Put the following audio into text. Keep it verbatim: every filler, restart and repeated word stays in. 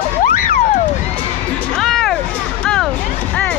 R O A.